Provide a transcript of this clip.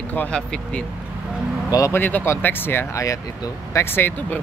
Ikroha fiddin. Walaupun itu konteks ya ayat itu, teksnya itu.